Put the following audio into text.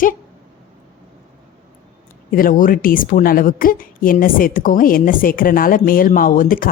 இதில் 1 டீஸ்பூன் அளவுக்கு எண்ணெய் சேர்த்துக்கோங்க. எண்ணெய் சேர்க்குறனால மேல் மாவு வந்து